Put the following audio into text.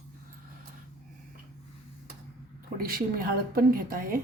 थोडीशी मी हळद पण घेत आहे.